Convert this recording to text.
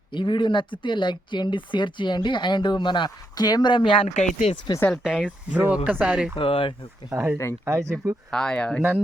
ఈ వీడియో నచ్చితే లైక్ చేయండి, షేర్ చేయండి. అండ్ మన కెమెరా మ్యాన్కి అయితే special thanks bro. ఒక్కసారి హాయ్ చెప్పు. హాయ్. నన్ను.